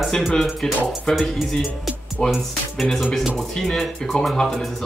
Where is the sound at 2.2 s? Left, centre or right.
Left.